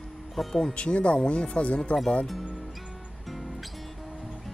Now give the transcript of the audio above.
Com a pontinha da unha fazendo o trabalho.